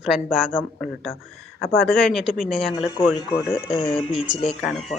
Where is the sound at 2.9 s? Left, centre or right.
Centre.